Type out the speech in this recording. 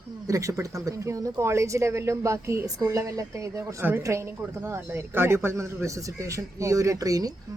രക്ഷപ്പെടുത്താൻ പറ്റും. എനിക്ക് തോന്നുന്നു കോളേജ് ലെവലിലും ബാക്കി സ്കൂൾ ലെവലിലൊക്കെ ഇത് കുറച്ചുകൂടി ട്രെയിനിങ് കൊടുക്കുന്നത് നല്ലതായിരിക്കും. Cardio pulmonary resuscitation ഈ ഒരു ട്രെയിനിങ്.